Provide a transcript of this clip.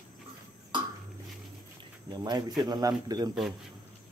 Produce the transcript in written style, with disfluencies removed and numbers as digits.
Nyamai bisi nanam ke diri empu.